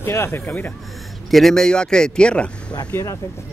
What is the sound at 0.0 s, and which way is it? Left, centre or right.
Speech, left.